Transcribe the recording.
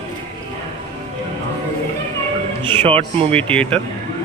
Short movie theatre.